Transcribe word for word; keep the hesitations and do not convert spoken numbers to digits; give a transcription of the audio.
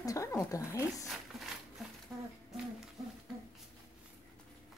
Tunnel, guys.